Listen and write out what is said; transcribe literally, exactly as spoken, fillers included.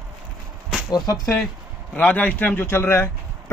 और सबसे राजा इस टाइम जो चल रहा है।